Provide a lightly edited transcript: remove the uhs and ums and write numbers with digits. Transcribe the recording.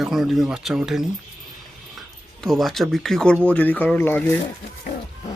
এখনও ডিমে বাচ্চা ওঠেনি। তো বাচ্চা বিক্রি করব যদি কারোর লাগে।